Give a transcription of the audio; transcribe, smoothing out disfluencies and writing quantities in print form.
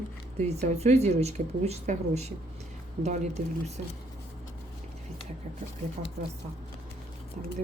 Дивіться, оцієї зірочки получите гроші. Далі дивлюся. Дивіться, яка краса. Так,